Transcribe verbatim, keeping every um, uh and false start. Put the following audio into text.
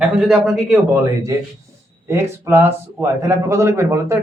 এখন যদি আপনাকে কেউ বলে যে x plus Y, তাহলে আপনি কত লিখবেন বলেন তো?